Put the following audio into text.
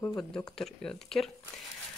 Такой вот доктор Эткер.